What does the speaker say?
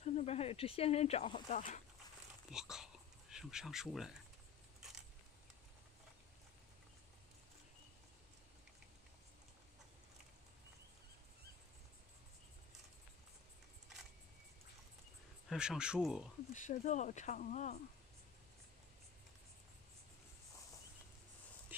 它那边还有只仙人掌，好大！我靠，上树来！还要上树。它的舌头好长啊！